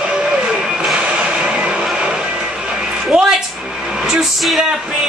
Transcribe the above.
What? Did you see that, B?